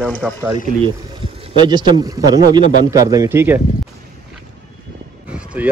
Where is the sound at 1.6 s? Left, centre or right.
Centre.